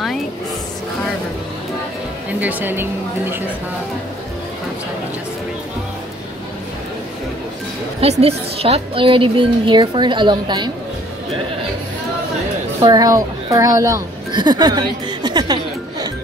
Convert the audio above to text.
Mike's Carvery. And they're selling delicious hot carb sandwiches. Has this shop already been here for a long time? Yes. For how long?